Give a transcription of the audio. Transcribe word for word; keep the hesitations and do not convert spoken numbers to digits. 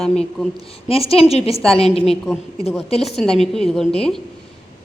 మీకు next time చూపిస్తాలేండి మీకు. ఇదిగో తెలుస్తుందా మీకు? ఇదిగోండి.